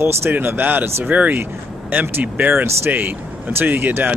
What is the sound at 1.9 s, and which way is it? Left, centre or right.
Speech, right.